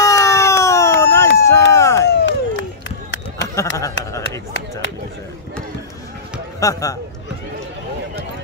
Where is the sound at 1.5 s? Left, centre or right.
Centre.